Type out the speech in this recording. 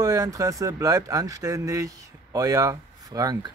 Euer Interesse, bleibt anständig, euer Frank.